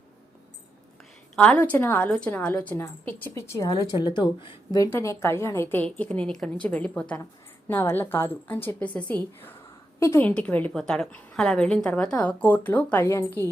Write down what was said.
ఆలోచన ఆలోచన ఆలోచన, పిచ్చి పిచ్చి ఆలోచనలతో వెంటనే కళ్యాణ్ అయితే ఇక నేను ఇక్కడి నుంచి వెళ్ళిపోతాను, నా వల్ల కాదు అని చెప్పేసేసి ఇక ఇంటికి వెళ్ళిపోతాడు. అలా వెళ్ళిన తర్వాత కోర్టులో కళ్యాణ్కి